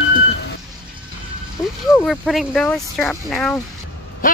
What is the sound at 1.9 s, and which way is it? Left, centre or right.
Speech, centre.